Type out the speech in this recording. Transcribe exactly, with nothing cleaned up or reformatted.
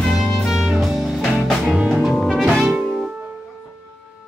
(no speech)